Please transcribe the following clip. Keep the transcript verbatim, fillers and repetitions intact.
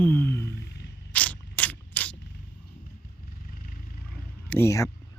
นี่ครับ